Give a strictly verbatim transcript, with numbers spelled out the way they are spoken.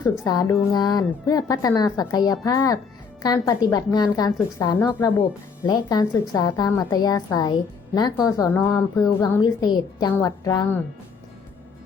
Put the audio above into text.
ศึกษาดูงานเพื่อพัฒนาศักยภาพ การปฏิบัติงานการศึกษานอกระบบ และการศึกษาตามอัธยาศัย ณ กศนอำเภอวังวิเศษ จังหวัดตรัง